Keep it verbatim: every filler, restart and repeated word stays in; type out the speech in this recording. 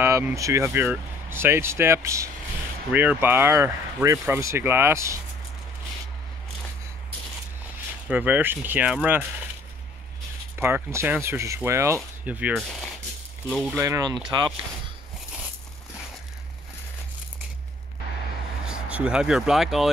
Um, so you have your side steps, rear bar, rear privacy glass, reversing camera, parking sensors as well. You have your load liner on the top. So we have your black